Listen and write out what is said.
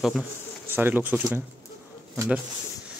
तो अपना सारे लोग सो चुके हैं अंदर।